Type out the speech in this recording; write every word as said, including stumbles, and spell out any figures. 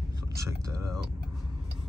So check that out.